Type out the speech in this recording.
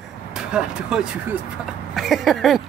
I told you it was probably.